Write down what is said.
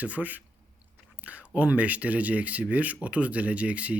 0, 15 derece eksi 1, 30 derece eksi.